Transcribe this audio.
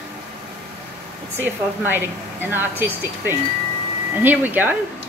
Let's see if I've made an artistic thing. And here we go.